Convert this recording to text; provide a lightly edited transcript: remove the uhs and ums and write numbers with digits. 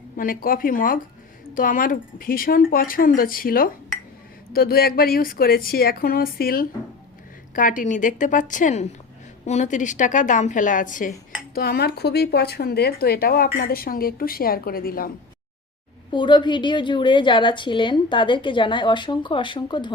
মানে coffee mug. তো আমার ভীষণ পছন্দ ছিল, তো দু একবার ইউজ করেছি, এখনও সিল কাটিনি, দেখতে পাচ্ছেন 29 টাকা দাম ফেলা আছে। তো আমার খুবই পছন্দের, তো এটাও আপনাদের সঙ্গে একটু শেয়ার করে দিলাম। পুরো ভিডিও জুড়ে যারা ছিলেন তাদেরকে জানাই অসংখ্য অসংখ্য।